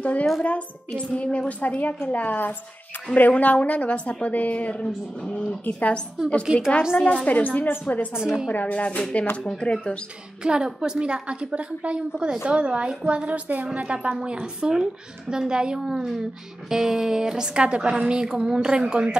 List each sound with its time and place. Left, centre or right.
0.0 s a woman's voice: left
6.5 s speech: centre
7.2 s a woman's voice: left
9.2 s a woman's voice: left
9.5 s speech: centre
10.4 s a woman's voice: centre